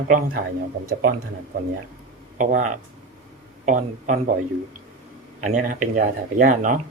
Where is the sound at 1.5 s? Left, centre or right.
Right.